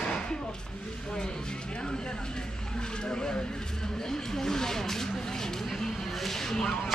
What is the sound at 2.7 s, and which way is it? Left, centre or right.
A woman's voice, left.